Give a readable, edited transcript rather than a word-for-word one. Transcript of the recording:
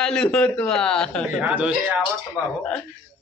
चालू होत बा। आवत बा हो।